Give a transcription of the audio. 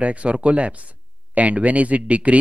Or collapse. And when is it decreased?